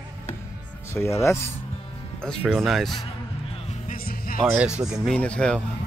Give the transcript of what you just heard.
So yeah, that's real nice. RS looking mean as hell.